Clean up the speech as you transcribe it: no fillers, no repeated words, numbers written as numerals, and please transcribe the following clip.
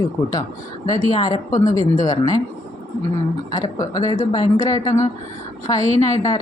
വെക്കും കേട്ടോ. അതായത് ഈ അരപ്പൊന്ന് വെന്ത് വരണേ. അരപ്പ് അതായത് ഭയങ്കരമായിട്ടങ്ങ് ഫൈനായിട്ട്.